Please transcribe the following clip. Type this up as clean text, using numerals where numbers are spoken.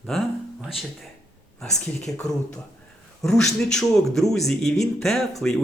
Да? Бачите? Наскільки круто. Рушничок, друзі, і він теплий.